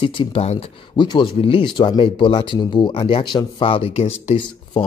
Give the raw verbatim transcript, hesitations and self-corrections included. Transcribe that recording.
Citibank, which was released to Ahmed Bola Tinubu, and the action filed against this fund.